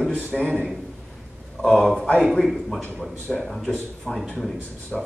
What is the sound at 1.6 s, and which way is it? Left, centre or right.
A man's voice, centre.